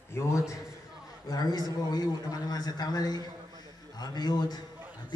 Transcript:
Youth, we are reasonable youth. The man said, Tamale, I'm youth.